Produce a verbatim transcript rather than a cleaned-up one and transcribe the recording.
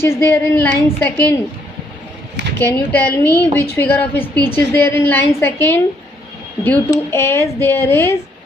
Is there in line second? Can you tell me which figure of speech is there in line second? Due to as there is.